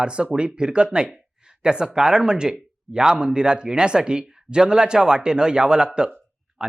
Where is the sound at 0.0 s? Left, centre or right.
Right.